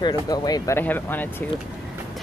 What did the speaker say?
Sure it'll go away, but I haven't wanted to.